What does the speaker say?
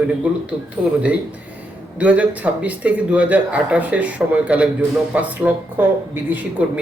দৈনিকগুলোর তথ্য অনুযায়ী 2026 থেকে 2028-এর সময়কালের জন্য 5 লক্ষ বিদেশি কর্মী।